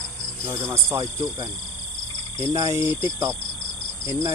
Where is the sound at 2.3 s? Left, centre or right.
Right.